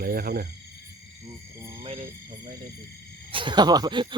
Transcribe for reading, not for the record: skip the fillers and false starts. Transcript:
เลยนะครับเนี่ย ผมไม่ได้ดู